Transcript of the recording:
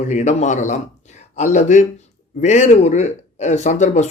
இடம் மாறலாம், அல்லது வேறு ஒரு சந்தர்ப்ப.